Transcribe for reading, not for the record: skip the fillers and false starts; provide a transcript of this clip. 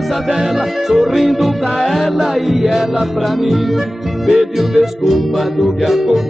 Dela, sorrindo pra ela e ela pra mim. Pediu desculpa do que aconteceu.